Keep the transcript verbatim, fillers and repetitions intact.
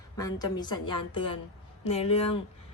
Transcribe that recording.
มันจะมีสัญญาณเตือนในเรื่อง